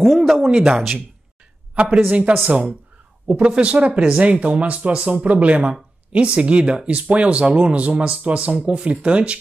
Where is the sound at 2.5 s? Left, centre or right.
Centre.